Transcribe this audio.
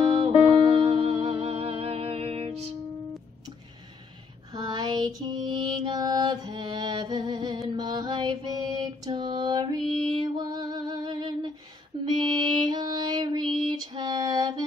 Art. High King of heaven, my victory won, may I reach heaven.